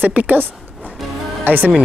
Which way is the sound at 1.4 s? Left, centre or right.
Right.